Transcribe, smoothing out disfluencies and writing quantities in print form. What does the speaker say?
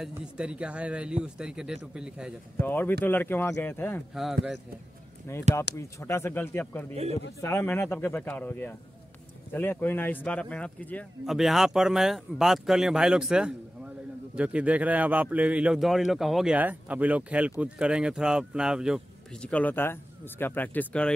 जिस तरीका है रैली उस तरीके डेट पे लिखाया जाता है। तो और भी तो लड़के वहाँ गए थे? हाँ गए थे। नहीं तो आप छोटा सा गलती आप कर दिए जो कि सारा मेहनत आपके बेकार हो गया। चलिए कोई ना, इस बार आप मेहनत कीजिए। अब यहाँ पर मैं बात कर ली भाई लोग से, जो कि देख रहे हैं अब आप ये लोग दौड़ ये लोग का हो गया है। अब ये लोग खेल कूद करेंगे, थोड़ा अपना जो फिजिकल होता है उसका प्रैक्टिस कर रहे।